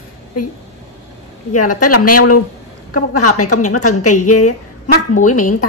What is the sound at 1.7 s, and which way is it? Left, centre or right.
A woman's voice, left.